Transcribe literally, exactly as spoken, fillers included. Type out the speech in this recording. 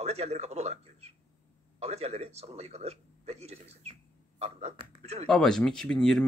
Avret yerleri kapalı olarak girilir. Avret yerleri sabunla yıkanır ve iyice temizlenir. Ardından bütün Babacım iki bin yirmi.